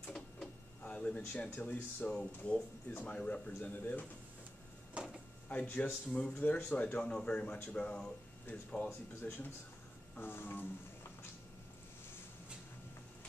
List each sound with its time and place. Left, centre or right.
0.4 s a sound: centre
1.6 s speech: left
5.0 s drawer open or close: centre
5.5 s speech: left
7.0 s speech: centre
10.1 s a sound: left